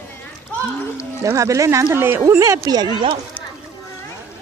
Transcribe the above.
เดี๋ยวพาไปเล่นน้ำทะเล อุ้ยแม่เปียกอีกแล้ว